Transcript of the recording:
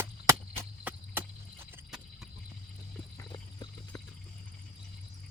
(no speech)